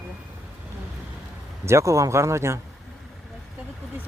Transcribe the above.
Дякую вам, гарного дня. Це ви кудись.